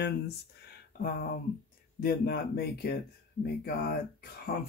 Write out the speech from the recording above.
Did not make it. May God comfort.